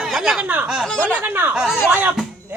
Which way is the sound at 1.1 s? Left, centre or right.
Right.